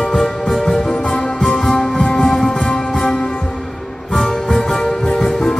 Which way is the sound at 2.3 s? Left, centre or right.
Centre.